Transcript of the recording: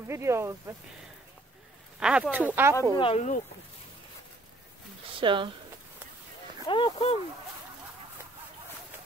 Videos. I have two apples. Look. So. Oh, come.